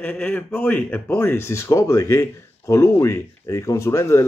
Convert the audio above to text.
E poi si scopre che colui, il consulente.